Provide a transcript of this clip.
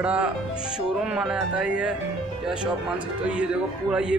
बड़ा शोरूम माना जाता है ये, या शॉप मान सकते हो। ये देखो पूरा ये।